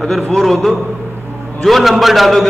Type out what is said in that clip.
अगर 4 हो तो जो नंबर डालोगे।